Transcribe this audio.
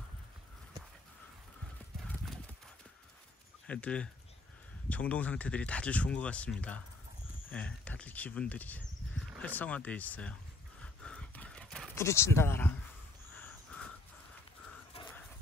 애들 정동 상태들이 다들 좋은 것 같습니다. 예, 다들 기분들이 활성화돼 있어요. 부딪힌다 나랑.